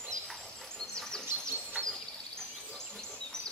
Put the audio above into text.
(no speech)